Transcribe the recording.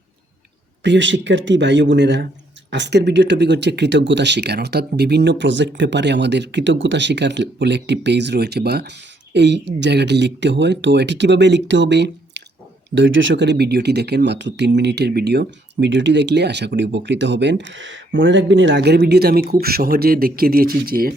প্রিয় শিক্ষার্থী ভাই ও বোনেরা, আজকের ভিডিও টপিক হচ্ছে কৃতজ্ঞতা স্বীকার। অর্থাৎ বিভিন্ন প্রজেক্ট পেপারে আমাদের কৃতজ্ঞতা স্বীকার বলে একটি পেজ রয়েছে বা এই জায়গাটি লিখতে হয়। তো এটি কিভাবে লিখতে হবে, ধৈর্য সহকারে ভিডিওটি দেখেন, মাত্র 3 মিনিটের ভিডিও। ভিডিওটি দেখলে আশা করি উপকৃত হবেন। মনে রাখবেন, এর আগের ভিডিওতে আমি খুব সহজে দেখিয়ে দিয়েছি যে।